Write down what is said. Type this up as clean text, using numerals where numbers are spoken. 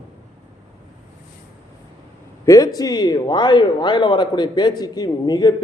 பேச்சு வாயில வரக்கூடிய பேச்சுக்கு மிக.